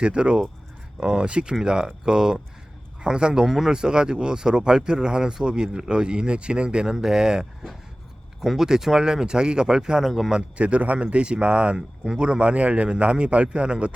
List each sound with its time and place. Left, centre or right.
0.0 s speech: right
3.4 s speech: centre
3.7 s speech: centre
10.0 s speech: centre
10.3 s speech: right